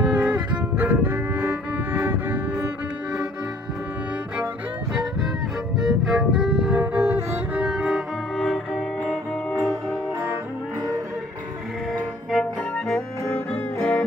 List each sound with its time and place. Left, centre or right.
0.0 s music: centre
5.8 s music: centre; by 7.6 s right
7.6 s music: centre
13.3 s music: centre